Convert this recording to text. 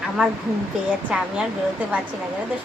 আমার ঘুম পেয়ে যাচ্ছে, আমি আর বেরোতে পারছি না, জানো তো।